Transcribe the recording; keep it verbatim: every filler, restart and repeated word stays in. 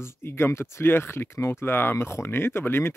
אז היא גם תצליח לקנות לה מכונית, אבל אם היא